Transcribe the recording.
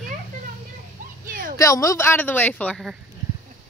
Bill, move out of the way for her.